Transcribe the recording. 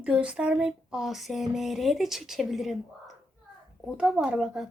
Göstermeyip ASMR de çekebilirim. O da var bak.